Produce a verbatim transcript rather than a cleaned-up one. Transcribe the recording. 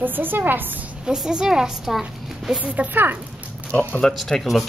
This is a rest. This is a restaurant. This is the front. Oh, let's take a look.